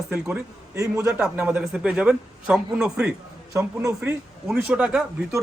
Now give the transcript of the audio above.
Sell করি। এই মোজাটা আপনি আমাদের কাছে পেয়ে যাবেন সম্পূর্ণ ফ্রি, সম্পূর্ণ ফ্রি, 1900 টাকা। ভিতর।